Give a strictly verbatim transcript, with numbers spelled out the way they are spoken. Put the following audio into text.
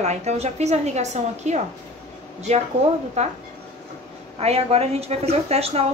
Lá, então, eu já fiz a ligação aqui, ó, de acordo, tá? Aí, agora a gente vai fazer o teste na